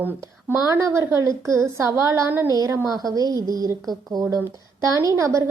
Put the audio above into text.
மாணவர்களுக்கு சவாலான நேரமாகவே இது இருக்கக்கூடும். தனி நபர்கள்.